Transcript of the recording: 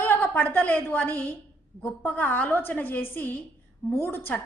ఉపయోగపడతలేదు అని గొప్పగా ఆలోచన చేసి 3 చట్టాలు.